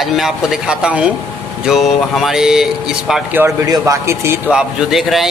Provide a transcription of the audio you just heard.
आज मैं आपको दिखाता हूँ जो हमारे इस पार्ट की और वीडियो बाकी थी, तो आप जो देख रहे हैं।